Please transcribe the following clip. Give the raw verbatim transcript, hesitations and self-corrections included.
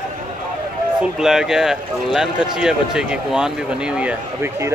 Full black है, length अच्छी है बच्चे की, कुआन भी बनी हुई है अभी खीरा।